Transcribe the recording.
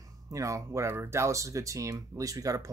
You know, whatever. Dallas is a good team. At least we got a point.